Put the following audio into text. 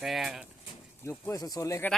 แต่ หยวกกล้วยสดๆเลยก็ได้